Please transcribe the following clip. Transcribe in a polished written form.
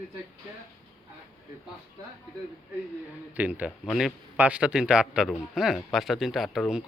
তিনটা, মানে 5টা 3টা 8টা রুম। হ্যাঁ, 5টা 3টা 8টা রুম।